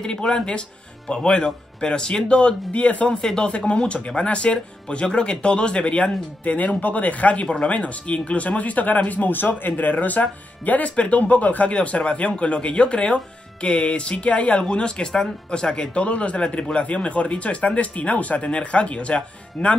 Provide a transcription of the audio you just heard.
Tripulantes, pues bueno, pero siendo 10, 11, 12 como mucho que van a ser, pues yo creo que todos deberían tener un poco de haki por lo menos. E incluso hemos visto que ahora mismo Usopp, Dressrosa, ya despertó un poco el haki de observación, con lo que yo creo que sí que hay algunos que están, o sea, que todos los de la tripulación, mejor dicho, están destinados a tener haki. O sea, Nami